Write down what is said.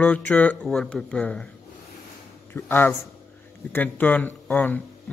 Launcher wallpaper. You can turn on.